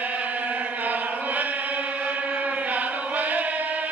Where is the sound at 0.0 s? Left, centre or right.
Right.